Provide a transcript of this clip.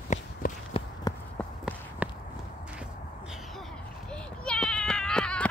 Yeah!